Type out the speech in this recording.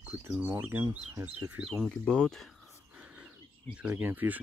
Guten Morgen, erste vier umgebaut. Ich zeige ein Fisch.